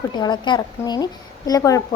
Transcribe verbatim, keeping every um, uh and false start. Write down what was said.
കുട്ടികളൊക്കെ ഇറക്കുന്നതിന് വലിയ കുഴപ്പം.